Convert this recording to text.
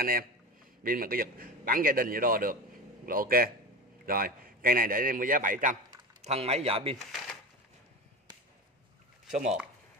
Anh em. Pin mà cứ giật bắn gia đình vậy đồ được là ok. Rồi cây này để em với giá 700, thân máy vỏ pin số 1.